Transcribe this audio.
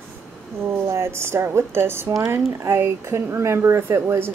Let's start with this one. I couldn't remember if it was an